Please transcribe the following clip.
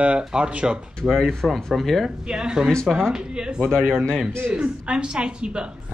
Art shop. Where are you from? From here? Yeah. From Isfahan? Yes. What are your names? I'm Shakiba.